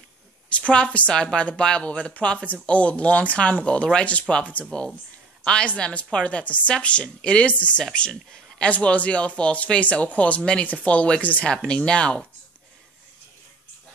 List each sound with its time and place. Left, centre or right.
0.6 s speech: left
7.8 s speech: centre; by 11.4 s left
11.4 s speech: centre